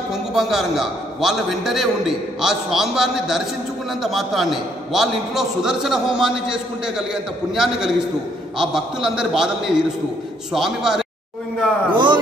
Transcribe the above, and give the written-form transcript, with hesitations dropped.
కొంగు బంగారంగా వాళ్ళ వెంటనే ఉండి ఆ స్వామివారిని దర్శించుకున్నంత మాత్రాన్ని వాళ్ళ ఇంట్లో సుదర్శన హోమాన్ని చేసుకుంటే కలిగేంత పుణ్యాన్ని కలిగిస్తూ ఆ భక్తులందరి బాధల్ని తీరుస్తూ స్వామివారి.